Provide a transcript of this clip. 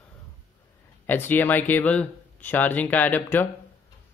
HDMI cable, charging का adapter.